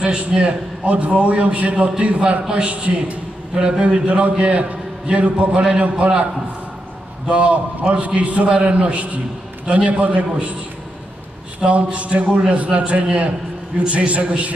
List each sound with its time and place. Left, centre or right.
0.0 s a man's voice: right
7.2 s a man's voice: right
11.6 s a man's voice: right